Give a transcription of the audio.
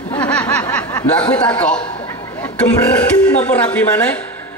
Lah kuwi takok, gemreget napa rabi maneh?